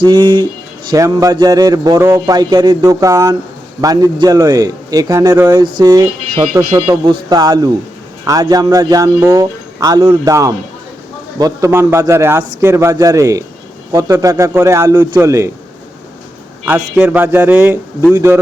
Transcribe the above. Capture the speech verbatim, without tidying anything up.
শ্যামবাজারের বড় পাইকারি দোকান বাণিজ্যালয়ে। এখানে রয়েছে শত শত বস্তা আলু। আজ আমরা জানব আলুর দাম বর্তমান বাজারে, আজকের বাজারে কত টাকা করে আলু চলে। আজকের বাজারে দুই ধরনের।